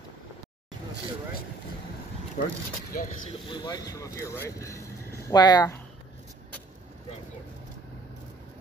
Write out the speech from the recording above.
From up here, right? What? Y'all can see the blue lights from up here, right? Where? Ground floor.